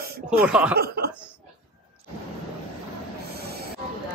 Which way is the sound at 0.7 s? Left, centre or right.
Right.